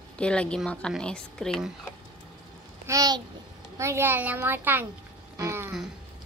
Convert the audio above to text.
Dia lagi makan es krim. Hai, makan.